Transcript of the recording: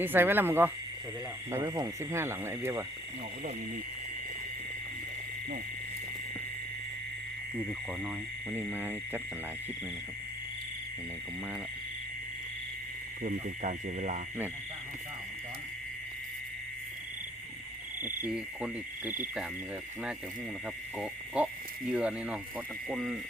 นี่ใส่ไว้แล้วมันก็ ใส่ไปแล้ว ใส่ไว้ผง15หลังแล้วไอเบียบอ่ะ หนอกก็เริ่มนี่ นี่เป็นขอน้อย วันนี้มานี่จัดกันหลายคลิปเลยนะครับไหนๆก็มาละ เพื่อมันเป็นการเสียเวลา แม่น FC คนที่เคยติดตามก็น่าจะหู้นะครับเกาะเหยื่อนี่เนาะเกาะตะก้น